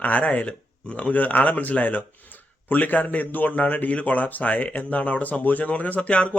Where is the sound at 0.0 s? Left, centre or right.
Left.